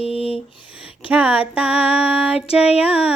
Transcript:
ख्याता च या.